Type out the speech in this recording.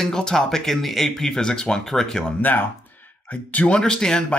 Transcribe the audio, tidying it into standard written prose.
Single topic in the AP Physics 1 curriculum. Now, I do understand my